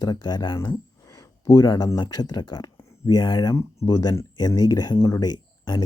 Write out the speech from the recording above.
നക്ഷത്രക്കാരാണ് പൂരാടം നക്ഷത്രക്കാർ. വ്യാഴം, ബുധൻ എന്നീ ഗ്രഹങ്ങളുടെ.